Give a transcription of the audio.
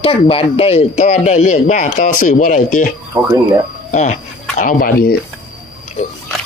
จักบาทได้ แต่ว่าได้เลขมา แต่ว่าซื้อบ่ได้ติ เขาขึ้นเนี่ย เอาบาดนี้